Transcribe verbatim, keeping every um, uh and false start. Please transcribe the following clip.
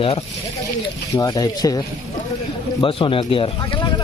યાર, આ ટાઈપ છે, બસો ને અગિયાર.